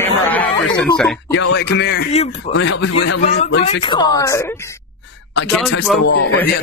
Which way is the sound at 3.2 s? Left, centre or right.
Left.